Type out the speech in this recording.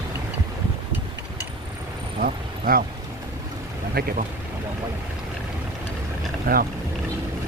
Đó, thấy không? Bạn thấy kịp không? Thấy không?